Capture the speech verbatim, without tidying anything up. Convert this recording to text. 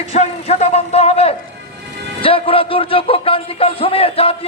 সহিংসতা বন্ধ হবে। যে কোনো দুর্যোগ ও ক্রান্তিকাল সময়ে জাতীয়।